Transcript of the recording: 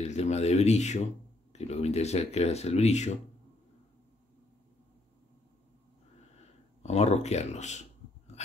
El tema de brillo, que lo que me interesa es que veas el brillo. Vamos a rosquearlos.